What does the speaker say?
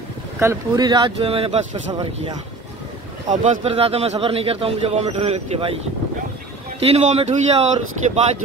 कल पूरी रात जो है मैंने बस पर सफ़र किया और बस पर ज़्यादा मैं सफ़र नहीं करता हूँ, मुझे वॉमिट होने लगती है भाई। 3 वॉमिट हुई है और उसके बाद।